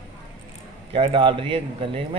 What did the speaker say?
क्या डाल रही है गले में?